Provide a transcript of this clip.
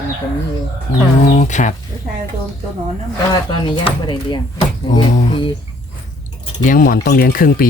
ก็มีอยู่ อ๋อครับ แต่ว่าตอนนี้ยังบ่ได้เลี้ยง อ๋อ เลี้ยงปี เลี้ยงหมอนต้องเลี้ยงครึ่งปี